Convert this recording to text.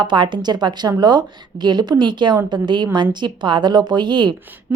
పాటించిన పక్షంలో గెలుపు నీకే ఉంటుంది. మంచి పాదలో పోయి.